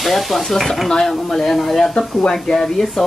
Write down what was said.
Khiyaarta waan isla soconayaan u maleynayaa. Dabka waan gaabiyey.